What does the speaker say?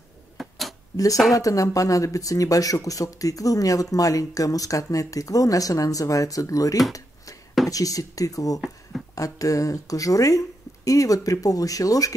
Для салата нам понадобится небольшой кусок тыквы. У меня вот маленькая мускатная тыква. У нас она называется длорит. Очистить тыкву от кожуры. И вот при помощи ложки.